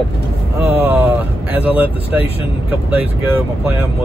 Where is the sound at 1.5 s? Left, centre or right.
Centre.